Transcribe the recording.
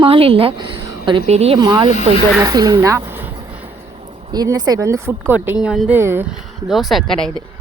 Mall இல்லை, ஒரு பெரிய மாலுக்கு போயிட்டு வந்த ஃபீலிங் தான். இந்த சைடு வந்து ஃபுட் கோர்ட். இங்கே வந்து தோசை கடை இது.